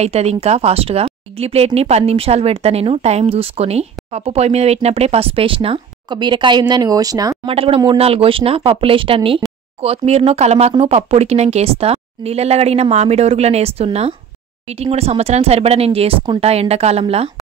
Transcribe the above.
అవుతుంది ఇంకా ఫాస్ట్గా. ఇడ్లీ ప్లేట్ని 10 నిమిషాలు పెడతా నేను టైం చూసుకొని. పప్పు పొయ్యి మీద పెట్టినప్పుడే పసుపు వేసిన, ఒక బీరకాయ ఉందని కోసిన, టమాటాలు కూడా 3-4 కోసిన, పప్పులు వేసిటన్ని. కొత్తిమీరను కలమాకును పప్పు ఉడికినాక వేస్తా. నీళ్ళల్లో కడిగిన మామిడి ఒరుగులను వేస్తున్నా. వీటిని కూడా సంవత్సరానికి సరిపడా నేను చేసుకుంటా ఎండాకాలంలో.